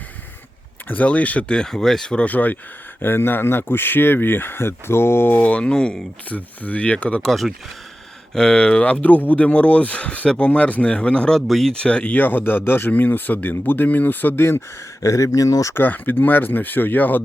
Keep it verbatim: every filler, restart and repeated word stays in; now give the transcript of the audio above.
Залишити весь врожай е, на, на кущеві, то, ну, це- це, як то кажуть, е, а вдруг буде мороз, все померзне, виноград боїться ягода навіть мінус один. Буде мінус один, гребненожка підмерзне, все, ягода.